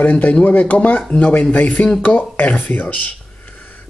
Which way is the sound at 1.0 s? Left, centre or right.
Left.